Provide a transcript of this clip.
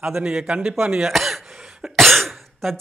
அதை நீங்கள் கண்டிப்பாக நீங்கள் தச்சு.